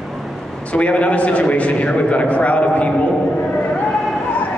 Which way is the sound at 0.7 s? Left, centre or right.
Left.